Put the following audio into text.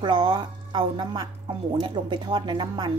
ล้อเอาน้ำมันเอาหมูเนี่ยลงไปทอดในน้ำมัน